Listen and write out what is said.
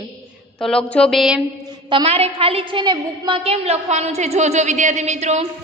તો લખજો 2. તમારે ખાલી છે ને બુકમાં કેમ લખવાનું છે, જોજો વિદ્યાર્થી મિત્રો.